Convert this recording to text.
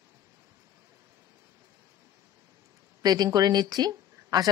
Plating করে নিচ্ছি। আশা